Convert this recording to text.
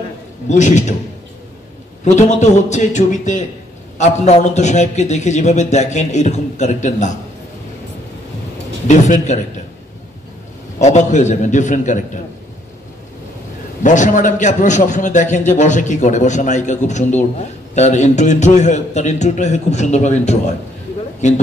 বৈশিষ্ট্য প্রথমত হচ্ছে, এই ছবিতে আপনার অনন্ত সাহেবকে দেখে যেভাবে দেখেন এরকম ক্যারেক্টার না, ডিফারেন্ট ক্যারেক্টার। অবাক হয়ে যাবেন, ডিফারেন্ট ক্যারেক্টার। বর্ষা ম্যাডামকে আপনারা সবসময় দেখেন যে বর্ষা কি করে, বর্ষা নায়িকা খুব সুন্দর, তার ইন্ট্রো হয়, তার ইন্ট্রোটা হয় খুব সুন্দরভাবে ইন্ট্রো হয়, কিন্তু।